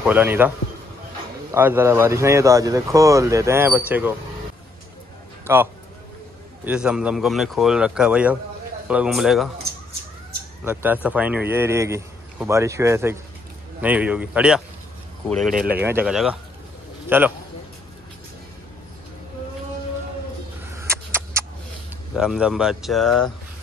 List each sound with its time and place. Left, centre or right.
0.0 s speech: centre
1.5 s speech: centre
5.5 s speech: centre
10.6 s speech: centre
20.7 s a sound: centre
22.1 s speech: centre